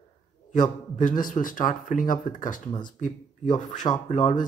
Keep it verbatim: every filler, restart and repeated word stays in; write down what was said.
Your business will start filling up with customers. Your shop will always